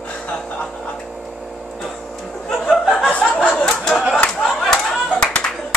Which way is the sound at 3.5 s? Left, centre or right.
Centre.